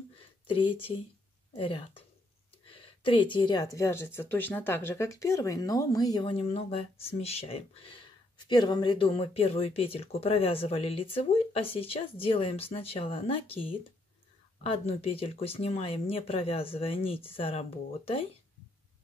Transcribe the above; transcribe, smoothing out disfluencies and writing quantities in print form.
Третий ряд. Третий ряд вяжется точно так же, как первый, но мы его немного смещаем. В первом ряду мы первую петельку провязывали лицевой, а сейчас делаем сначала накид. Одну петельку снимаем, не провязывая нить за работой.